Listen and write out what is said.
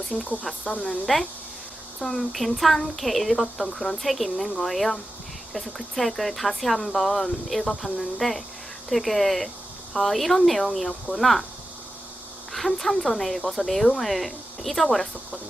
무심코 봤었는데 좀 괜찮게 읽었던 그런 책이 있는 거예요. 그래서 그 책을 다시 한번 읽어봤는데 되게 아, 이런 내용이었구나. 한참 전에 읽어서 내용을 잊어버렸었거든요.